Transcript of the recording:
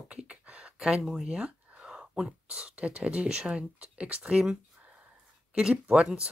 Kein Mohair. Und der Teddy scheint extrem geliebt worden zu